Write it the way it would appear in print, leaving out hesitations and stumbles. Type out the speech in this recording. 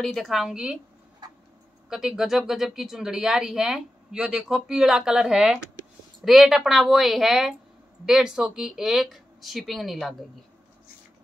दिखाऊंगी, कति गजब गजब की चुंदड़ी आ रही है। यो देखो पीला कलर है, रेट अपना वो ही है 150 की एक, शिपिंग नहीं लगेगी।